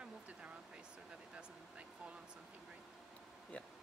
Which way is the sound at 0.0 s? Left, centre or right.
Centre.